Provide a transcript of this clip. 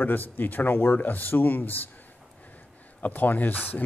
The eternal Word assumes upon